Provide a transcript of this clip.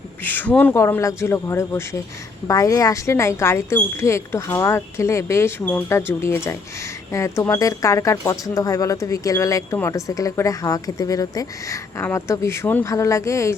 ভীষণ গরম লাগছিল ঘরে বসে, বাইরে আসলে না এই গাড়িতে উঠে একটু হাওয়া খেলে বেশ মনটা জুড়িয়ে যায়। তোমাদের কার কার পছন্দ হয় বলো তো বিকেলবেলা একটু মোটরসাইকেলে করে হাওয়া খেতে বেরোতে? আমার তো ভীষণ ভালো লাগে। এই।